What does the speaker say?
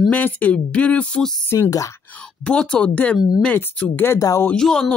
Met a beautiful singer. Both of them met together. Oh, you all know.